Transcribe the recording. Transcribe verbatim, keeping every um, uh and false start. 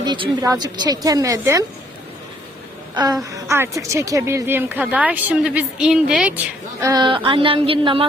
İçin birazcık çekemedim. Ee, Artık çekebildiğim kadar. Şimdi biz indik. Ee, Annemgil namaz.